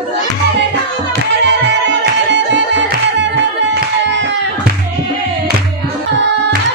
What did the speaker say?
(no speech)